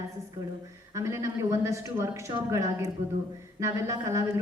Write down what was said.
ಕ್ಲಾಸಸ್ಗಳು, ಆಮೇಲೆ ನಮಗೆ ಒಂದಷ್ಟು ವರ್ಕ್ಶಾಪ್ಗಳಾಗಿರ್ಬೋದು, ನಾವೆಲ್ಲ ಕಲಾವಿದರು.